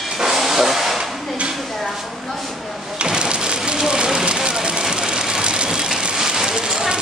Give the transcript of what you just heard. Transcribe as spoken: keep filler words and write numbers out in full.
拜拜。